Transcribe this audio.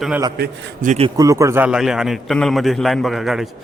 Tunnel लागते, जे की कुल्लूकडे जायला लागले आणि टनलमध्ये लाईन बघा गाड्याची.